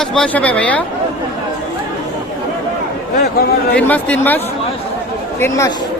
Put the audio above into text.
বয়স হবে ভাইয়া? 3 মাস, 3 মাস, 3 মাস।